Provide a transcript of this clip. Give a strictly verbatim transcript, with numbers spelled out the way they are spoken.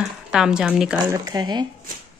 तामझाम निकाल रखा है।